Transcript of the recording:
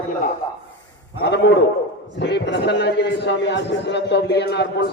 జిల్లా. 13 శ్రీ ప్రసన్నాంజనేయ స్వామి ఆశీస్సులతో బిఎన్ఆర్.